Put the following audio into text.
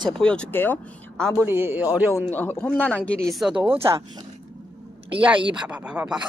보여줄게요. 아무리 어려운 험난한 길이 있어도. 자, 야, 이 봐봐.